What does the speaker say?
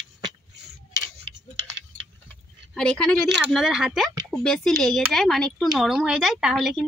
আর এখানে যদি আপনাদের হাতে খুব বেশি লেগে যায়, মানে একটু নরম হয়ে যায়, তাহলে কিন্তু